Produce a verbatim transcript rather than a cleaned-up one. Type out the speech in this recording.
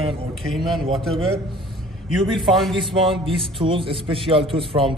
Or Cayman, whatever. You will find this one, these tools, special tools from.